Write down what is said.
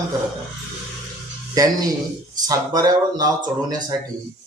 करत आहे. त्यांनी सातबाऱ्यावर नाव चढवण्यासाठी.